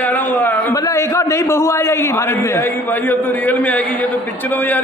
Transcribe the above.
आ रहा हूँ। मतलब एक और नई बहू आ जाएगी भारत में। आएगी भाई, अब तो रियल में आएगी, ये तो पिक्चरों में।